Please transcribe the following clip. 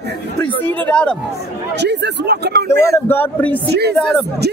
Preceded Adam. Jesus walked among men. The word of God preceded Adam.